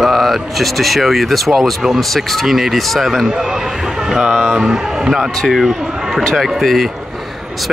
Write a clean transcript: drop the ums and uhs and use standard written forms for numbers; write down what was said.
Just to show you, this wall was built in 1687, not to protect the